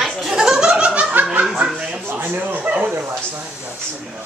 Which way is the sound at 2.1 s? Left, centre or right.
Right.